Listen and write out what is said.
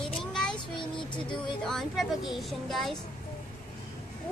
Guys, we need to do it on propagation, guys.